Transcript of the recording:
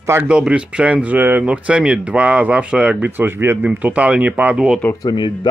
Tak dobry sprzęt, że no chcę mieć dwa, zawsze jakby coś w jednym totalnie padło, to chcę mieć.